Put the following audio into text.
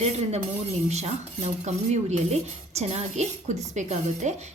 2ರಿಂದ 3 ನಿಮಿಷ ನಾವು ಕಮ್ಮಿ ಉರಿಯಲ್ಲಿ ಚೆನ್ನಾಗಿ ಕುದಿಸ್ಬೇಕಾಗುತ್ತೆ.